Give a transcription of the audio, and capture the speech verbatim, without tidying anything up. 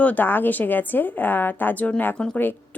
দাগ এসে গেছে, তার জন্য এখন করে একটু।